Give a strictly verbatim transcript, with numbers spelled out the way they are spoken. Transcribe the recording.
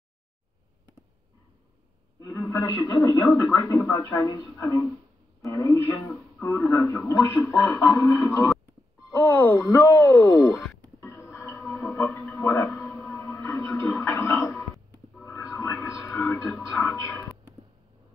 You didn't finish your dinner. You know the great thing about Chinese, I mean, and Asian food is that if you mush it all up, it's Oh no! What, what, what happened? What did you do? I don't know. He doesn't like his food to touch.